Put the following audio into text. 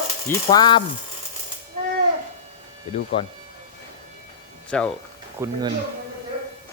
ผีความ ไปดูก่อน เจ้าคุณเงิน